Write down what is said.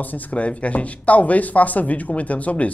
Se inscreve que a gente talvez faça vídeo comentando sobre isso.